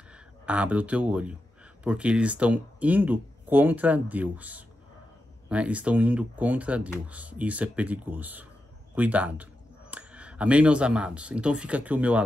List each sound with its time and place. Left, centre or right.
0.1 s speech: centre